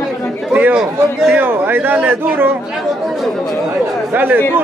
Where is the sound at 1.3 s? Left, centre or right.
Right.